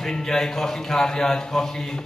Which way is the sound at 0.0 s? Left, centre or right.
Centre.